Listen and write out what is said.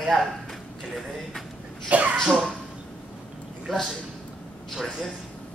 Real que le dé su profesor en clase sobre ciencia.